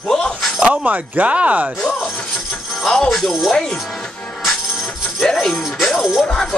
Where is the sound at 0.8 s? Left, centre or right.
Right.